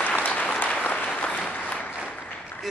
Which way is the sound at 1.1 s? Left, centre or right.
Left.